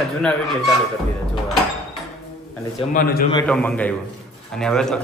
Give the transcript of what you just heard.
જૂના વિડીયો ચાલુ કરી દીધા જોવા, અને જમવાનું ઝોમેટો મંગાવ્યું અને હવે તો.